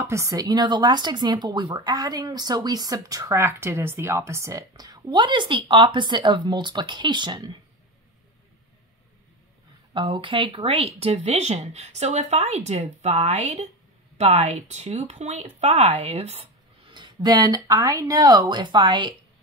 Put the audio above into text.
Opposite. You know, the last example we were adding, so we subtracted as the opposite. What is the opposite of multiplication? Okay, great. Division. So if I divide by 2.5, then I know if I